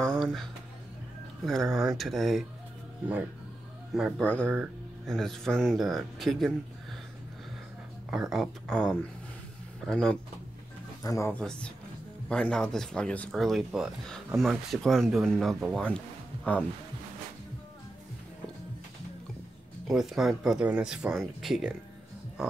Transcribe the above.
Later on today, my brother and his friend Keegan are up. I know this right now this vlog is early, but I'm actually going to do another one with my brother and his friend Keegan.